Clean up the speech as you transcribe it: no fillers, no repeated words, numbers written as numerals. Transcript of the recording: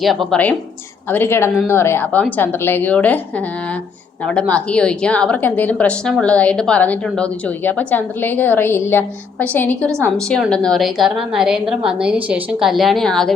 അപ്പോൾ പറയും അവർ കിടന്നെന്ന് പറയും. അപ്പം ചന്ദ്രലേഖയോട് നമ്മുടെ മഹി ചോദിക്കും, അവർക്ക് എന്തെങ്കിലും പ്രശ്നമുള്ളതായിട്ട് പറഞ്ഞിട്ടുണ്ടോ എന്ന് ചോദിക്കും. അപ്പോൾ ചന്ദ്രലേഖ പറയും ഇല്ല, പക്ഷേ എനിക്കൊരു സംശയമുണ്ടെന്ന് പറയും. കാരണം നരേന്ദ്രൻ വന്നതിന് ശേഷം കല്യാണി ആകെ.